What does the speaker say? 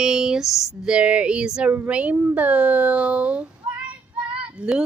There is a rainbow. Look.